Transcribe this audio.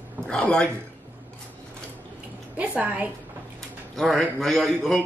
I like it. It's alright. All right, now you got to eat the whole